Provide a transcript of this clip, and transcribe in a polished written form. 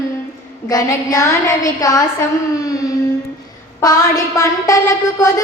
ఘన జ్ఞాన వికాసం, పాడి పంటలకు.